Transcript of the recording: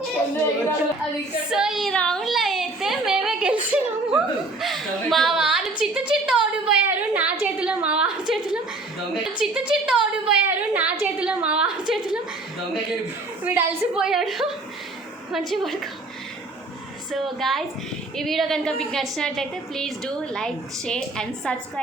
So ఈ రౌండ్లో అయితే మేమే గెలిచినాము. మా వారు చిత్తు చిత్తు ఓడిపోయారు నా చేతిలో, మా వారి చేతిలో. చిత్తు చిత్తు ఓడిపోయారు నా చేతిలో, మా వారి చేతిలో. వీడు అలసిపోయాడు, మంచి పడుకో. సో గాయస్, ఈ వీడియో కనుక మీకు నచ్చినట్లయితే please do like, share and subscribe.